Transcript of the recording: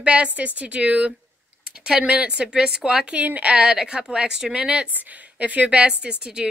Best is to do 10 minutes of brisk walking, add a couple extra minutes. If your best is to do